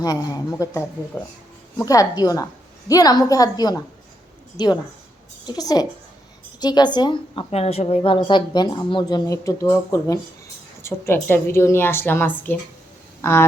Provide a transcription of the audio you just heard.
হ্যাঁ হ্যাঁ, মুখের হাত বের করো, মুখে হাত দিও না, দিও না, মুখে হাত দিও না, দিও না, ঠিক আছে? ঠিক আছে, আপনারা সবাই ভালো থাকবেন, আম্মুর জন্য একটু দোয়া করবেন। ছোট্ট একটা ভিডিও নিয়ে আসলাম আজকে। আর।